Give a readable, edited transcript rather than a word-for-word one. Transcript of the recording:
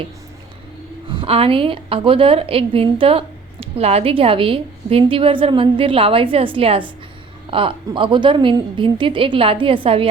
आणि अगोदर एक भिंत लादी घ्यावी. भिंतीवर जर मंदिर लावायचे असल्यास अगोदर भिंतीत एक लादी असावी.